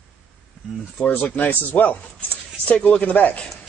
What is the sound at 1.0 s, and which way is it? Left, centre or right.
Speech, left.